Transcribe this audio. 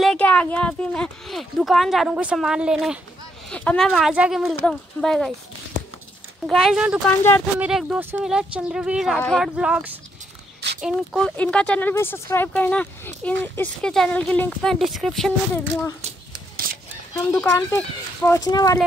लेके आ गया। अभी मैं दुकान जा रहा हूँ कोई सामान लेने, अब मैं वहाँ जाके मिलता हूँ। Bye guys. Guys मैं दुकान जा रहा था, मेरे एक दोस्त को मिला चंद्रवीर राठौड़ ब्लॉग्स, इनका चैनल भी सब्सक्राइब करना। इसके चैनल की लिंक मैं डिस्क्रिप्शन में दे दूँगा। हम दुकान पे पहुँचने वाले।